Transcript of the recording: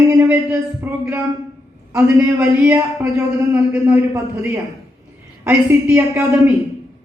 Innovators programme അതിന് വലിയ പ്രചോദനം നൽകുന്ന ഒരു പദ്ധതിയാണ്. ICT academy.